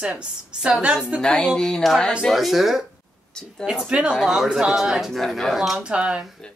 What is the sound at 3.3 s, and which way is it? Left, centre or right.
Speech, centre.